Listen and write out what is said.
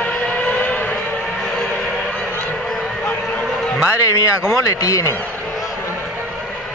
Madre mía, cómo le tiene.